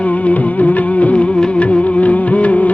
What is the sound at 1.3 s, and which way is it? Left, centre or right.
Music, left.